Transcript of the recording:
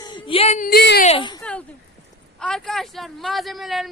Yendi. Arkadaşlar malzemelerimiz.